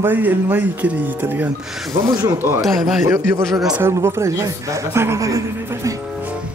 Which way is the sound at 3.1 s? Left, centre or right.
Right.